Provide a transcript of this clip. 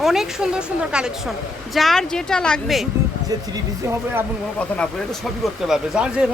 অনেক সুন্দর সুন্দর কালেকশন, যার যেটা লাগবে। শুধু যে থ্রি পিসই হবে এমন কোনো কথা না, এটা সবই করতে পারবে, যার।